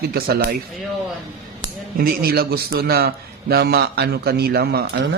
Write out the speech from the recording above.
Ka sa life. Ayun. Yun. Hindi nila gusto na maano kanila, ano na.